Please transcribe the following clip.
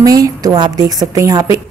में। तो आप देख सकते हैं यहाँ पे।